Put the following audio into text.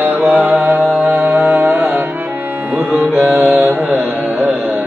Muruga.